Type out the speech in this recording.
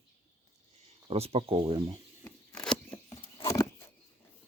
Розпаковуємо.